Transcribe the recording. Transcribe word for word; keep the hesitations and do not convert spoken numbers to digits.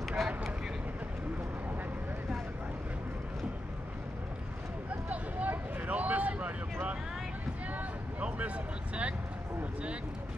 Hey, don't miss it right here, bro. Don't miss it. Protect, protect.